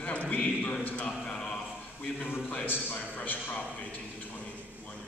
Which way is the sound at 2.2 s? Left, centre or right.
Left.